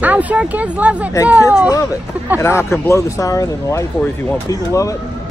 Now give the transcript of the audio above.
I'm sure kids love it too. And kids love it. And I can blow the siren and the light for you if you want. People love it.